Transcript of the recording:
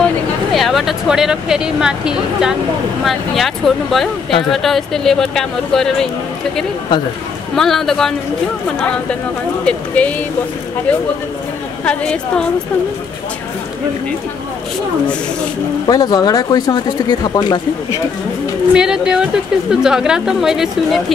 यहाँबाट छोडेर फेरि माथि जानु, यहाँ छोड्नुभयो, त्यहाँबाट यस्तै लेबर कामहरू गरेर हिँड्नुहुन्थ्यो के अरे। हजुर। मन लाउँदा गर्नुहुन्थ्यो, मन नलाउँदा नगर्नु, त्यत्तिकै बस्नुहुन्थ्यो। आज यस्तो अवस्थामा। पहिला झगडा कोहीसँग त्यस्तो केही थाहा पाउनु भएको थियो? मेरो देवर त त्यस्तो झगडा त मैले सुनेको थिएँ।